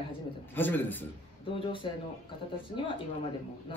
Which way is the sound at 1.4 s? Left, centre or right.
Centre.